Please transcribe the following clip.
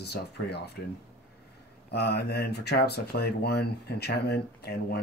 Itself pretty often. And then for traps, I played one Enchantment and one